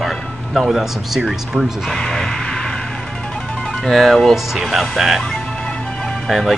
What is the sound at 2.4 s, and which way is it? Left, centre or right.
Vehicle, centre.